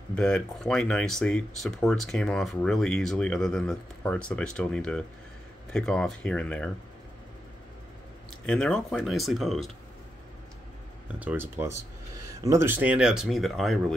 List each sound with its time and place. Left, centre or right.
0.1 s speech: centre
8.5 s speech: centre
11.1 s speech: centre